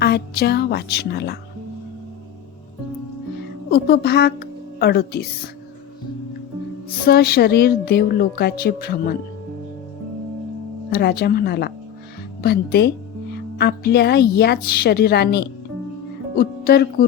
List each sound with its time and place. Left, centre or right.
0.0 s speech: left
3.7 s speech: left
7.1 s speech: left
10.9 s speech: left